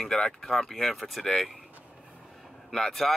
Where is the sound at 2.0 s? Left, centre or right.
Centre.